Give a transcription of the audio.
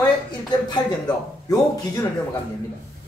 1.8 정도 요 기준을 넘어가면 됩니다.